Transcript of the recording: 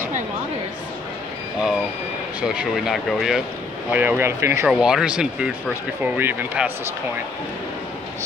My waters. Oh, so should we not go yet? Oh yeah, we gotta finish our waters and food first before we even pass this point.